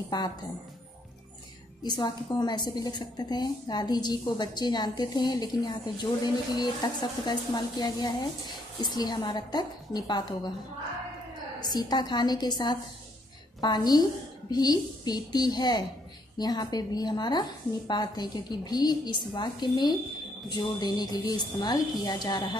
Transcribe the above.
निपात है। इस वाक्य को हम ऐसे भी लिख सकते थे, गांधी जी को बच्चे जानते थे, लेकिन यहाँ पे जोर देने के लिए तक शब्द का इस्तेमाल किया गया है, इसलिए हमारा तक निपात होगा। सीता खाने के साथ पानी भी पीती है, यहाँ पे भी हमारा निपात है, क्योंकि भी इस वाक्य में जोर देने के लिए इस्तेमाल किया जा रहा।